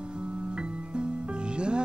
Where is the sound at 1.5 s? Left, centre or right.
Right.